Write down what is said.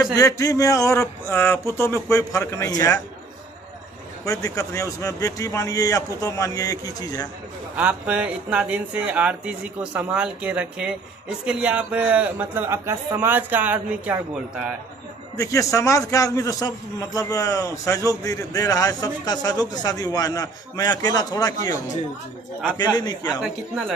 बेटी में और पुतों में कोई फर्क नहीं है, कोई दिक्कत नहीं है उसमें। बेटी मानिए या पुतों मानिए, एक ही चीज़ है। आप इतना दिन से आरती जी को संभाल के रखे, इसके लिए आप मतलब आपका समाज का आदमी क्या बोलता है? देखिए, समाज के आदमी तो सब मतलब सहयोग दे रहा है, सबका सहयोग से शादी हुआ है ना, मैं अकेला थोड़ा किए हूँ, अकेले नहीं किया हूँ। कितना?